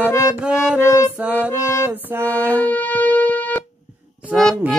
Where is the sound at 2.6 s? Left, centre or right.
Left.